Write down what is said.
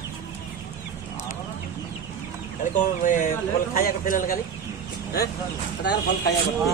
କାଲି କଣ ଭଲ ଖାଇବା କରିଥିଲେ ନା କାଲି? ହେଁ, ଭଲ ଖାଇବା କରିଥିଲେ।